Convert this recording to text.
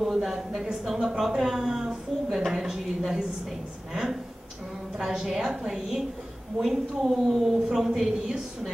Da questão da própria fuga, né, da resistência, né? Um trajeto aí muito fronteiriço, né?